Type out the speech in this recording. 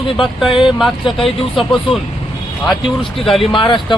तुम्ही बघताय, मागच्या काही दिवसापासून अतिवृष्टी झाली महाराष्ट्रामध्ये.